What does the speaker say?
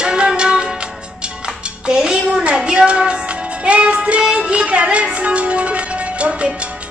No, no, no. Te digo un adiós, estrellita del sur, porque.